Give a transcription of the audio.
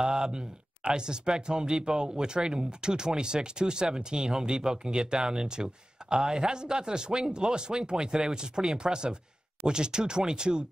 I suspect Home Depot, we're trading 226, 217 Home Depot can get down into. It hasn't got to the lowest swing point today, which is pretty impressive, which is 222.